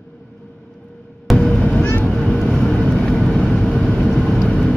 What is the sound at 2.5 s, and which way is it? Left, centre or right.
Vehicle, centre.